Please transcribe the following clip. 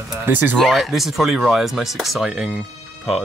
This is right. This is probably Rya's most exciting part.